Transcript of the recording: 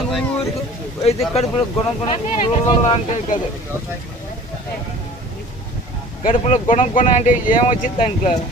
ఊరికి అయితే కడుపులో గుణం గుణం అంటే కదా, కడుపులో గుణం గుణం అంటే ఏమొచ్చింది దాంట్లో?